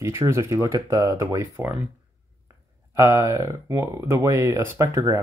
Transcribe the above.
features if you look at the waveform. The way a spectrogram